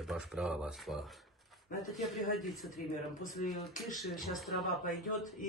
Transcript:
Baš prava stvar. Это тебе пригодится триммером. После киши сейчас трава пойдет и.